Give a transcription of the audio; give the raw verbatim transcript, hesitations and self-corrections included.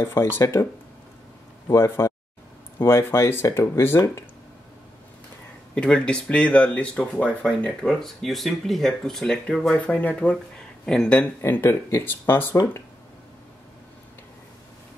Wi-Fi setup, Wi-Fi, Wi-Fi setup wizard. It will display the list of Wi-Fi networks. You simply have to select your Wi-Fi network and then enter its password.